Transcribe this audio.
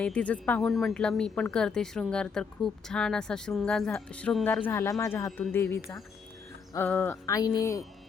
तिचंच पाहून म्हटलं मी पण करते शृंगार. तर खूप छान असा शृंगार झाला माझ्या हातून देवीचा. आईने.